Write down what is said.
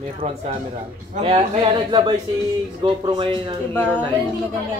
May front camera. Kaya naglabay si GoPro ngayon ng Diba? Hero 9. Maganda.